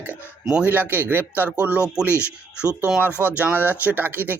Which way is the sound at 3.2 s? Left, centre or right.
Centre.